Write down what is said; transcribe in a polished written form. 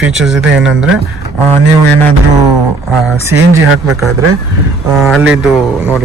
Features ಇದೆ ಏನಂದರೆ, ನೀವು ಏನಾದರೂ CNG ಹಾಕಬೇಕಾದ್ರೆ ಅಲ್ಲಿದ್ದು ನೋಡಿ.